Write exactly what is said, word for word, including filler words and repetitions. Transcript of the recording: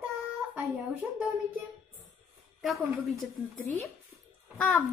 А я уже в домике. Как он выглядит внутри? А.